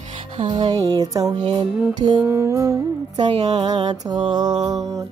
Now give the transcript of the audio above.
ให้เจ้าเห็นถึงใจอาทร